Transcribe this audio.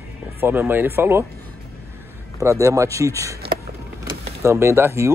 Conforme a Maiane falou, para dermatite também da Rio.